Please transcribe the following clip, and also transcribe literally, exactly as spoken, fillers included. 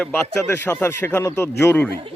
বাচ্চাদের সাঁতার শেখানো তো জরুরি।